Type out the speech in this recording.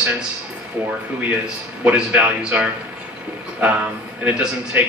Sense for who he is, what his values are, and it doesn't take